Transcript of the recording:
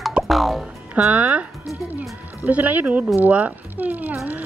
Hah? Habisin aja dulu dua.